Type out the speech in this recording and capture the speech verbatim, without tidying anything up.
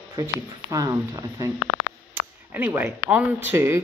Pretty profound, I think. Anyway, on to